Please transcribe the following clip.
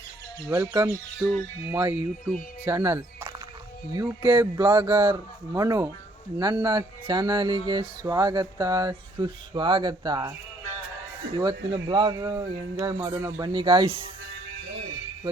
Welcome to my YouTube channel, UK blogger Manu. ನನ್ನ ಚಾನಲಿಗೆ ಸ್ವಾಗತ, ಸುಸ್ವಾಗತ. ಇವತ್ತಿನ ಬ್ಲಾಗ್ ಎಂಜಾಯ್ ಮಾಡೋಣ ಬನ್ನಿ ಗಾಯ್ಸ್.